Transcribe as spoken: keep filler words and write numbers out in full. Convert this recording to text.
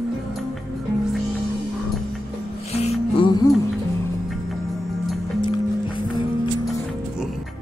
Mm-hmm.